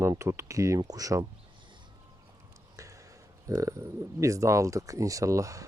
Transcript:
Tut, giyim, kuşam. Biz de aldık inşallah.